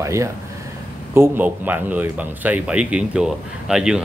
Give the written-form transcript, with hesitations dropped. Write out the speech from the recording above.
Cứu một mạng người bằng xây 7 kiển chùa. Dương.